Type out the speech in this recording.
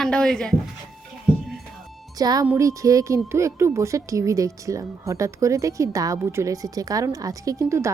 ঠান্ডা হয়ে যায়। চা মুড়ি খেয়ে কিন্তু একটু বসে টিভি দেখছিলাম। হঠাৎ করে দেখি দাবু চলে এসেছে, কারণ আজকে কিন্তু।